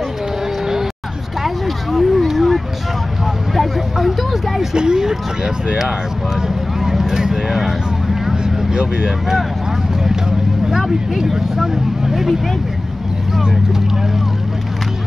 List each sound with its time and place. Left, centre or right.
1.4 s a sound: centre
3.5 s vehicle: centre
4.7 s speech: right
6.4 s vehicle: centre
8.7 s speech: right
10.7 s speech: centre